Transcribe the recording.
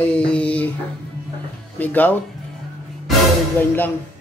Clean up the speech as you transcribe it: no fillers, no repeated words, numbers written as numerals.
May gout. So, red wine lang.